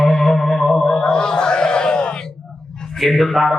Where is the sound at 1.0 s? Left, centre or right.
Left.